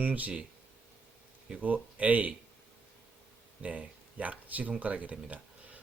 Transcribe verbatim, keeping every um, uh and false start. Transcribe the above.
중지, 그리고 A, 네, 약지 손가락이 됩니다.